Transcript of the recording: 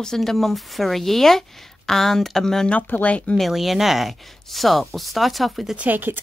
A month for a year and a Monopoly Millionaire. So we'll start off with the Take It